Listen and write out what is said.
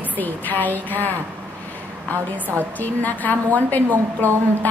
14 ไทยค่ะ เอาดินสอจิ้มนะคะ ม้วนเป็นวงกลม